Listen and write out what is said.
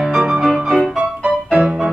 (no speech)